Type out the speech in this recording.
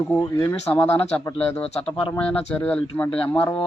ఏమీ సమాధానం చెప్పట్లేదు. చట్టపరమైన చర్యలు ఇటువంటి ఎంఆర్ఓ.